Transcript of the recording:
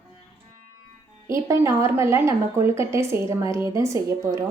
இப்போ நார்மலாக நம்ம கொழுக்கட்டை செய்கிற மாதிரியே தான் செய்ய போகிறோம்.